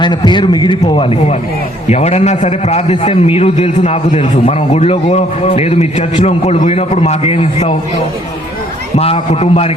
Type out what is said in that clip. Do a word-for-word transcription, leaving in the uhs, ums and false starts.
ఆయన పేరు మిగిలిపోవాలి. ఎవడన్నా సరే ప్రార్థిస్తే మీరు తెలుసు, నాకు తెలుసు. మనం గుడిలో లేదు మీ చర్చిలో ఇంకోళ్ళు పోయినప్పుడు మాకేం ఇస్తావు, మా కుటుంబానికి.